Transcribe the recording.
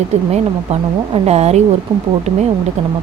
இதுக்குமே நம்ம பண்ணுவோம். அண்ட் ஆரி ஒர்க்கும் போட்டுமே உங்களுக்கு நம்ம.